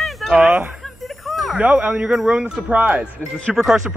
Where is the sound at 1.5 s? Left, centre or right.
Right.